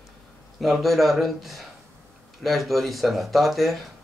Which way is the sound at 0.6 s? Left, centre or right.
Centre.